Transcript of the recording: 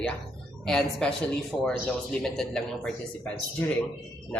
And especially for those limited lang yung participants during na.